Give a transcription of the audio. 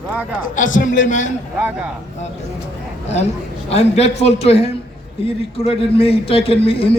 Assemblyman. And I'm grateful to him. He recruited me, he taken me in.